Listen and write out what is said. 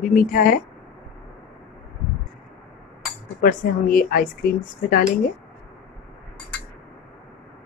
भी मीठा है। ऊपर से हम ये आइसक्रीम इसमें डालेंगे।